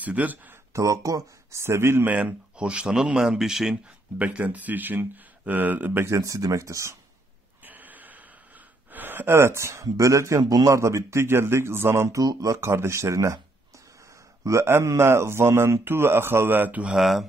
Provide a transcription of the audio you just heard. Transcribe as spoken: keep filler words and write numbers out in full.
Tevakku sevilmeyen, hoşlanılmayan bir şeyin beklentisi için e, beklentisi demektir. Evet, böylelikle bunlar da bitti. Geldik zanantu ve kardeşlerine. Ve emme zanantu ve ahavatuha.